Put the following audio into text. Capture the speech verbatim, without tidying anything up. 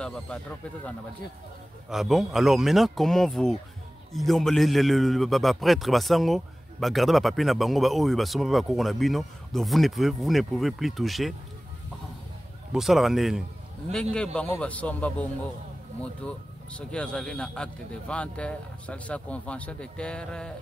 Bapatron mpe tozala na bajeep. Ah bon? Alors maintenant, comment vous les, les, les, baprêtre basango bagarde bapapier na bango oyo basomba mpe bakoko na bino, donc vous ne pouvez, vous ne pouvez plus toucher. Bosalaka ndenge nini? Ndenge bango basomba bongo, moto soki azali na acte de vente, asalisa convention de terre.